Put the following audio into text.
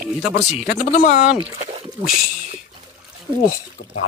Kita bersihkan teman-teman. Wush. Wah,